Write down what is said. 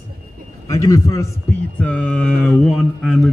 And give me First Peter 1 and we